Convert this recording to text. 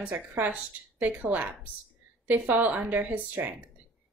Are crushed, they collapse, they fall under his strength.